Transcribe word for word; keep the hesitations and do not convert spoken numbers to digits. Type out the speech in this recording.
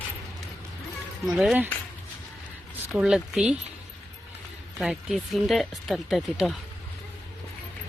നമ്മൾ സ്കൂളിലെത്തി, പ്രാക്ടീസിന്റെ സ്ഥലത്തെത്തിട്ടോ.